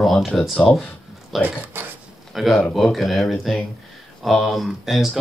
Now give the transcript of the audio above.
Onto itself. Like, I got a book and everything. And it's got